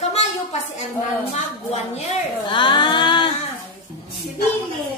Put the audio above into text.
Kamayo pa si Arman mag 1 year. Ah. Si Billy.